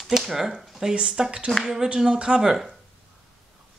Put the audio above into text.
Sticker they stuck to the original cover.